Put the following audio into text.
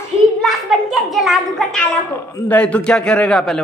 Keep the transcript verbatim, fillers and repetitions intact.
लाश बन के जला दूंगा टाया को। नहीं, तू क्या करेगा पहले?